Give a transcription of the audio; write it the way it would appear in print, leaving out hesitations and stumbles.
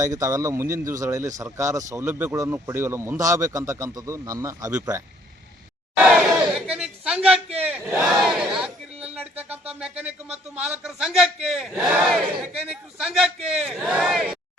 ಹಾಗಾಗಿ ತಾವೆಲ್ಲ ಮುಂದಿನ ದಿವಸಗಳಲ್ಲಿ ಸರ್ಕಾರ ಸೌಲಭ್ಯಗಳನ್ನು ಪಡೆಯಲು ಮುಂದಾಗಬೇಕಂತಕ್ಕಂಥದ್ದು ನನ್ನ ಅಭಿಪ್ರಾಯ. ಮೆಕ್ಯಾನಿಕ್ ಸಂಘಕ್ಕೆ, ಯಾದಗಿರಿಯಲ್ಲಿ ನಡೀತಕ್ಕಂಥ ಮೆಕ್ಯಾನಿಕ್ ಮತ್ತು ಮಾಲಕರ ಸಂಘಕ್ಕೆ, ಮೆಕ್ಯಾನಿಕ್ ಸಂಘಕ್ಕೆ.